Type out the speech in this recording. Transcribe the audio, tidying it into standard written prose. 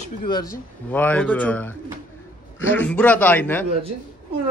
Bir güvercin. O da Vay be. çok Burada aynı. Güvercin.